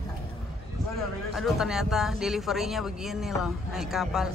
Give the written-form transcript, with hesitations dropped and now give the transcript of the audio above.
Aduh, ternyata deliverynya begini loh, naik kapal.